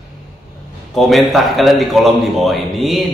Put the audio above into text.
Komentar kalian di kolom di bawah ini.